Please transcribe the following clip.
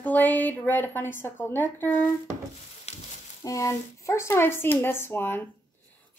Glade Red Honeysuckle Nectar. And first time I've seen this one.